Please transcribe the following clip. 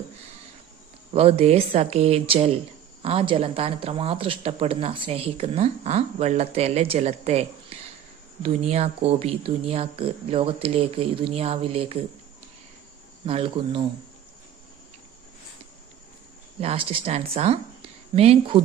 വ ദേ സകേ ജൽ, ആ ജലം, താൻ എത്രമാത്രം ഇഷ്ടപ്പെടുന്ന സ്നേഹിക്കുന്ന ആ വെള്ളത്തെ അല്ലെ ജലത്തെ, ദുനിയാ കോബി, ദുനിയാക്ക്, ലോകത്തിലേക്ക്, ഈ ദുനിയാവിലേക്ക് നൽകുന്നു. Last stanza. May.